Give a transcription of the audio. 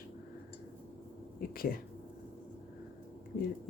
2, 1.